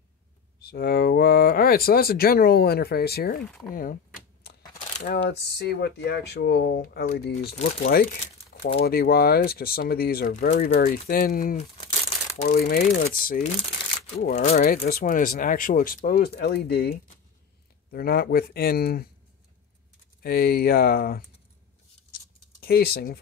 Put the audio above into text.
So, all right, so that's a general interface here. You know. Now let's see what the actual LEDs look like, quality-wise, because some of these are very, very thin, poorly made. Let's see. Ooh, all right, this one is an actual exposed LED. They're not within a casing.